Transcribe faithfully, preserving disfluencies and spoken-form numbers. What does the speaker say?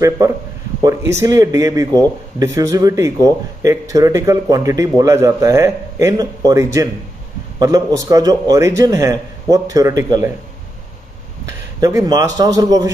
Paper. और इसीलिए DAB को, डिफ्यूजिविटी को एक थ्योरेटिकल क्वांटिटी बोला जाता है इन ओरिजिन, मतलब उसका जो ओरिजिन है वो थ्योरेटिकल है। जबकि mass transfer coefficient.